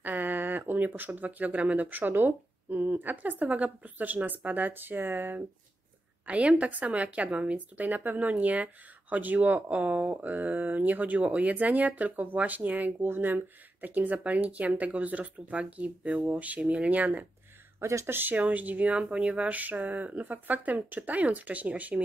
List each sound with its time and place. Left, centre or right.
0.0 s speech: right
6.2 s speech: right
17.7 s speech: right
18.0 s speech: right
18.3 s speech: right